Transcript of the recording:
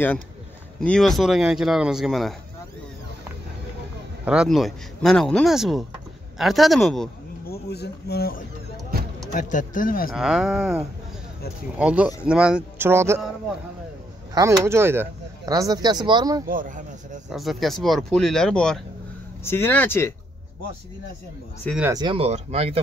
Niva so'ragan akalarimizga mana. Родной. Mana u nimasi bu? Artadimi bu? Bu o'zi buni artadida nimasi? Ha. Oldi nimani chiroqni hamma yo'q joyida. Razdatkasi bormi? Bor, hammasi razdatka. Razdatkasi bor, polilari bor. Sidinachi? Bor, sidinasi ham bor. Sidinasi ham bor. Magnit.